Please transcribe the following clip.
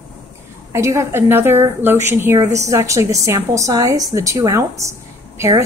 I do have another lotion here. This is actually the sample size, the 2 ounce.